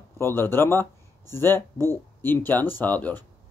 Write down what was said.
Roller Drama size bu imkanı sağlıyor.